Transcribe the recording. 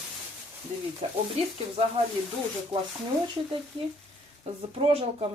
Дивіться, обрізки взагалі дуже класнючі такі, з прожилками.